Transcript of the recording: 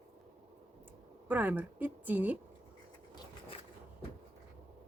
Праймер під тіні.